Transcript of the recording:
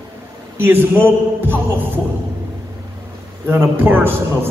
He is more powerful than a person of